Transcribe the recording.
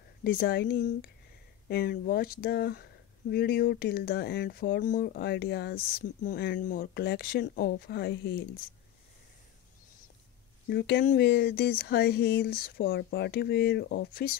designing, and watch the video till the end for more ideas and more collection of high heels. You can wear these high heels for party wear, office